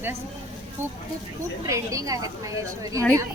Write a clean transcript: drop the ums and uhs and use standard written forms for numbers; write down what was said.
खूप खूप खूप ट्रेंडिंग आहेत महेश्वरी. आणि.